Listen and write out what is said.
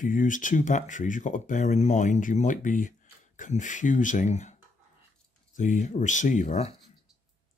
If you use two batteries, you've got to bear in mind you might be confusing the receiver.